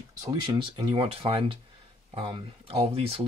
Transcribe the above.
Solutions, and you want to find all of these